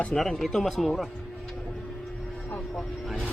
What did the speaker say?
Na rin. Ito mas mura. Opo. Ayan.